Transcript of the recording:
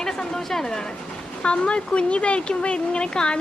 ഭയങ്കര സന്തോഷമാണ് കാണാൻ. അമ്മ കുഞ്ഞിതായിരിക്കുമ്പോൾ ഇങ്ങനെ.